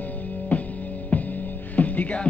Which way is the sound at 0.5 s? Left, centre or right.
Left.